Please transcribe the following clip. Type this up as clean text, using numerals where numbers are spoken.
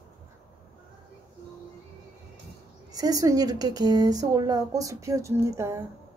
새순이 이렇게 계속 올라와 꽃을 피워줍니다.